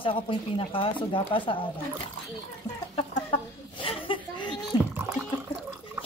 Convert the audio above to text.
Ako po yung pinakasugapa sa araw.